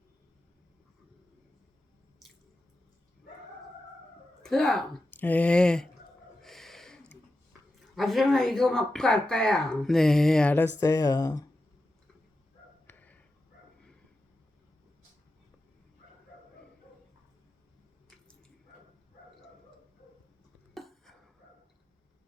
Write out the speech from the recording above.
그래. 네. 아침에 이거 먹고 갈 거야. 네, 알았어요.